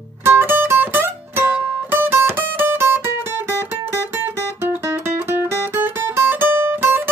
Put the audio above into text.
(no speech)